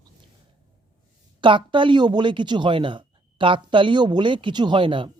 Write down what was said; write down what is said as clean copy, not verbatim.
কাকতালীয় বলে কিছু হয় না। কাকতালীয় বলে কিছু হয় না।